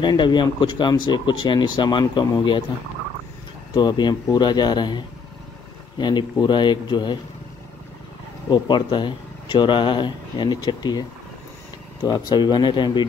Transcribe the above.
Friend अभी हम कुछ काम से कुछ यानी सामान कम हो गया था, तो अभी हम पूरा जा रहे हैं, यानी पूरा एक जो है वो पड़ता है चौराहा है यानी चट्टी है। तो आप सभी बने रहें।